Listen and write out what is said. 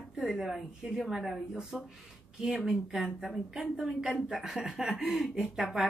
Del Evangelio maravilloso que me encanta, me encanta, me encanta esta parte.